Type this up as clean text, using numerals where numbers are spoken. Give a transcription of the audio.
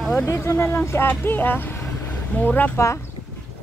O, dito na lang si ate ah. Mura pa.